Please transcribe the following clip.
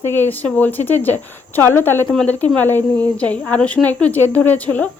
থেকে এসে বলছে যে চলো তাহলে তোমাদেরকে মেলায় নিয়ে যাই। আরও শোনা একটু জেদ ধরেছিল।